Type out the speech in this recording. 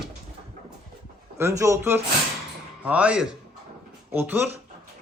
Önce otur. Hayır. Otur.